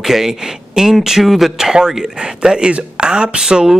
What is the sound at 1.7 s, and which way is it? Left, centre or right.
Speech, centre.